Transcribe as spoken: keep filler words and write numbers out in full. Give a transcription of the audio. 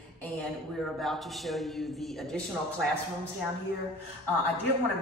And we're about to show you the additional classrooms down here. Uh, I did want to